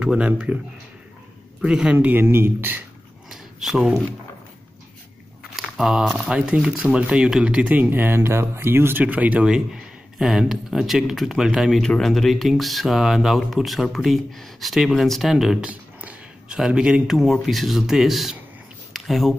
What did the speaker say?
1 ampere. Pretty handy and neat. So I think it's a multi-utility thing, and I used it right away and I checked it with multimeter, and the ratings and the outputs are pretty stable and standard. So I'll be getting two more pieces of this. I hope.